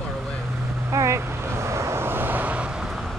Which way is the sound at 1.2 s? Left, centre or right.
Right.